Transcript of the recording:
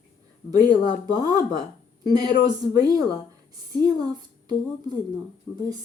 Била баба, не розбила, сіла втомлено без.